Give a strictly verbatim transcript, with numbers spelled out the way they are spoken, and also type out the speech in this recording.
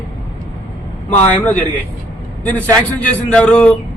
మా హయాంలో జరిగాయి. దీన్ని శాంక్షన్ చేసింది ఎవరు?